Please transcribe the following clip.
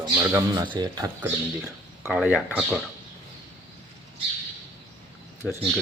અમારા ગામના છે ઠાકર મંદિર, કાળિયા ઠાકર. દર્શન.